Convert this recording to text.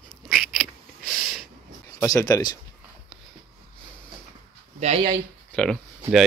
Va a saltar eso. De ahí a ahí. Claro, de ahí.